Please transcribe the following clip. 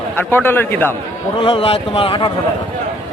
আর পটলের কি দাম? পটল যায় তোমার 1800 টাকা।